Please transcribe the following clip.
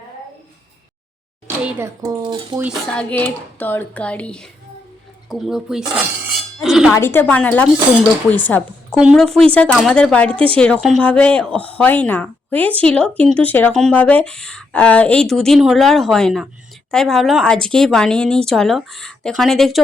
এই দেখো পুঁই শাকের তরকারি, কুমড়ো পুঁই শাক। আজ বাড়িতে বানালাম কুমড়ো পুঁই শাক। কুমড়ো পুঁই শাক আমাদের বাড়িতে সেরকমভাবে হয় না, হয়েছিল কিন্তু সেরকমভাবে এই দুদিন হলো আর হয় না, তাই ভাবলাম আজকেই বানিয়ে নিই চলো। এখানে দেখছো।